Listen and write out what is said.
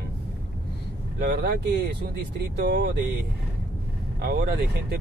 La verdad que es un distrito de ahora de gente.